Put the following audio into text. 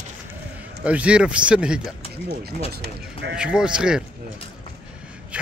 اش دايرة في السن هي؟ جموع صغير. جموع صغير.